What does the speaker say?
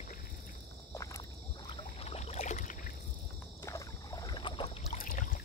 (no speech)